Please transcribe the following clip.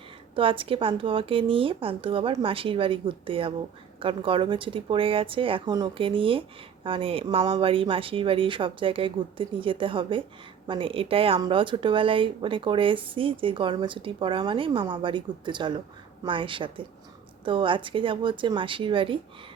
তো আজকে পান্তু বাবাকে নিয়ে পান্তু বাবার মাসির বাড়ি ঘুরতে যাব, কারণ গরমের ছুটি পড়ে গেছে। এখন ওকে নিয়ে মানে মামা বাড়ি, মাসির বাড়ি সব জায়গায় ঘুরতে নিয়ে যেতে হবে। মানে এটাই আমরাও ছোটোবেলায় মানে করে এসেছি যে গরমের ছুটি পড়া মানে মামা বাড়ি ঘুরতে চলো মায়ের সাথে। তো আজকে যাব হচ্ছে মাসির বাড়ি।